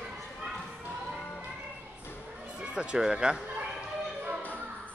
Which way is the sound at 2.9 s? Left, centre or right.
Centre.